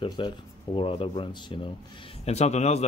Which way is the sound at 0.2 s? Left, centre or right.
Centre.